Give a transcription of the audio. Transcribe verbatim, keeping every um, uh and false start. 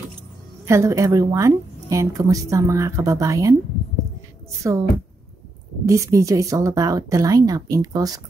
Hello everyone, and kumusta mga kababayan? So, this video is all about the lineup in Costco.